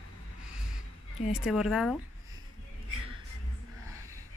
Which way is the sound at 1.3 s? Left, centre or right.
Centre.